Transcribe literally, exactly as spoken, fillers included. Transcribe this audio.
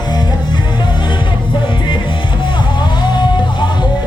แต่คือนั้นต้องสักที